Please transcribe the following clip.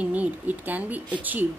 Need, it can be achieved.